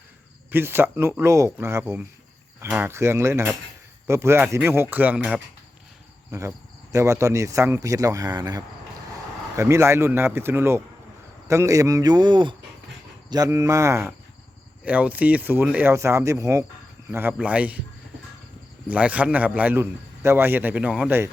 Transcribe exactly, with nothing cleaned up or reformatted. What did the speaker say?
พิษณุโลกนะครับ ผม หาเครื่องเลยนะครับเพื่อเพื่ออาจจะมีหกเครื่องนะครับ นะครับ แต่ว่าตอนนี้สั่งเพชรเราหานะครับ ก็มีหลายรุ่นนะครับพิษณุโลก ทั้ง MU ยันมา แอล สี่สิบ แอล สามสิบหก นะครับหลาย หลายคันนะครับ หลายรุ่น แต่ว่าเฮ็ดให้พี่น้องเขาได้